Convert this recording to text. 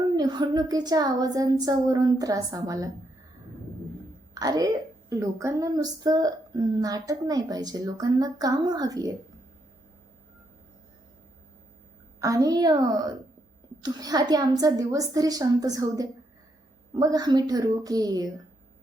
निवडणुकीच्या आवाजांचा वरून त्रास आम्हाला. अरे, लोकांना नुसतं नाटक नाही पाहिजे, लोकांना कामं हवी आहेत. आणि तुम्ही आधी आमचा दिवस तरी शांत जाऊ द्या, मग आम्ही ठरवू की.